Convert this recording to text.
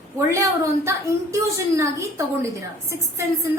ಒಳ್ಳೆಯವರು ಅಂತ ಇಂಟ್ಯೂಷನ್ ಆಗಿ ತಗೊಂಡಿದ್ದೀರಾ, ಸಿಕ್ಸ್ ಸೆನ್ಸ್ ಇಂದ.